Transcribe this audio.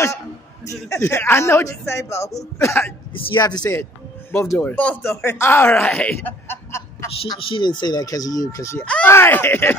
I know. You say both. You have to say it. Both doors. Both doors. All right. She didn't say that because of you, because she. All right.